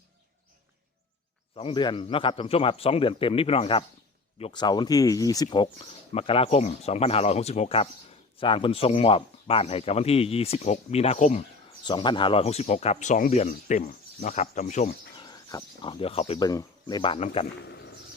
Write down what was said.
2 เดือนเนาะครับท่านผู้ชมครับ2 เดือนเต็มนี่พี่น้องครับ ยกเสาวันที่ 26 มกราคม 2566 ครับ สร้างเพิ่นส่งมอบบ้านให้กับวันที่ 26 มีนาคม 2566 ครับ2 เดือนเต็มเนาะครับท่านผู้ชม ครับเอาเดี๋ยวเข้าไปเบิ่งในบ้านน้ำกัน